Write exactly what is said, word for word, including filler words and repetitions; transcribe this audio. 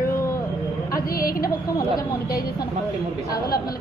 আৰু আজি এইখিনি সক্ষম হ'লোঁ যে মনিটাইজেশ্যন হ'ল। আগলৈ আপোনালোকে।